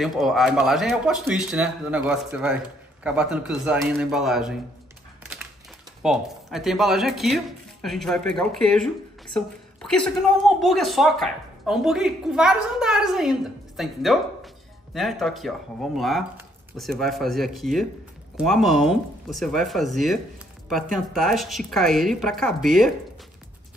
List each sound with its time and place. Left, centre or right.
0.0 s a woman's voice: centre
6.0 s a woman's voice: centre